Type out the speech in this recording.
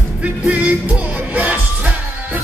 The keyboard rush.